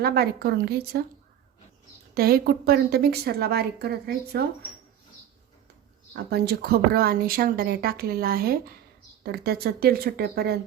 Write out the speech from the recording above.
बारीक करून घ्यायचं. ते हे कुठपर्यंत मिक्सरला बारीक करत राहायचं. आपण जे खोबरं आणि शेंगदाणे टाकलेलं आहे तर त्याचं तेल सुटेपर्यंत.